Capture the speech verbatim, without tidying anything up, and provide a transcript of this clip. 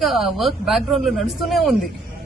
Work background లో నడుస్తూనే ఉంది.